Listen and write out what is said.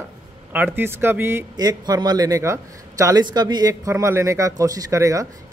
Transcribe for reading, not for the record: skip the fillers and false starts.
38 का भी एक फर्मा लेने का, 40 का भी एक फर्मा लेने का कोशिश करेगा।